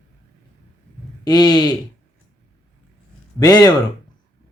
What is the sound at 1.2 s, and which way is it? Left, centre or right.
Speech, centre.